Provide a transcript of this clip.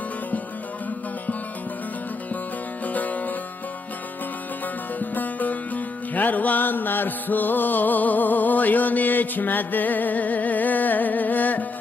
Kervanlar suyunu içmedi.